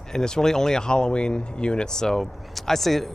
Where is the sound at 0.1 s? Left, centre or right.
Centre.